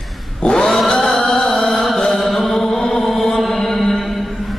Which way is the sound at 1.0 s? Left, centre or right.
Centre.